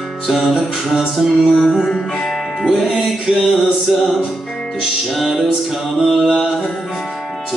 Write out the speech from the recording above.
Down across the moon, wake us up, the shadows come alive.